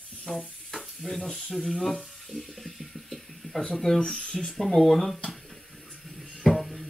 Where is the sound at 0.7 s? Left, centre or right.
Centre.